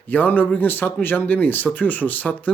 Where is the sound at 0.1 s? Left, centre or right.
Left.